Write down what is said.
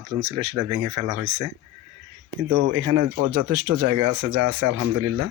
Bathroom ছিল, সেটা ভেঙে ফেলা হয়েছে। কিন্তু এখানে যথেষ্ট জায়গা আছে, যা আছে আলহামদুলিল্লাহ।